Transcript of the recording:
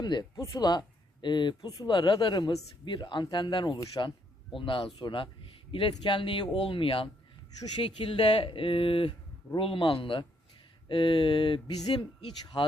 Şimdi pusula radarımız bir antenden oluşan, ondan sonra iletkenliği olmayan, şu şekilde rulmanlı, bizim iç